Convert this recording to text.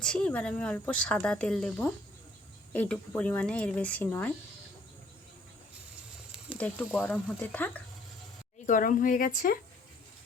এবার আমি অল্প সাদা তেল দেব, এইটুকু পরিমাণে, এর বেশি নয়। এটা একটু গরম হতে থাক। এই গরম হয়ে গেছে।